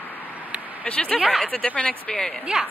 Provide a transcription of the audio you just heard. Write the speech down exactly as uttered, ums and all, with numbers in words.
It's just different. Yeah. It's a different experience. Yeah.